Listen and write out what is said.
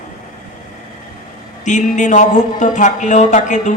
3 দিন অভুক্ত থাকলেও তাকে।